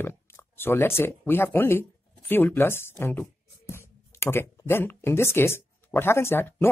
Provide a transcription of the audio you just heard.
So let's say we have only fuel plus N2. Okay, then in this case, what happens that no